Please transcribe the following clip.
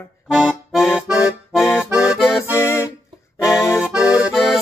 Es porque sí, es porque.